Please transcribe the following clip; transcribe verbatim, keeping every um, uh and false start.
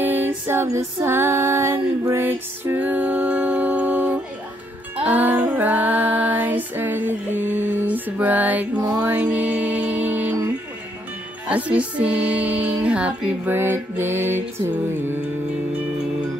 Of the sun breaks through. Arise early this bright morning as we sing happy birthday to you.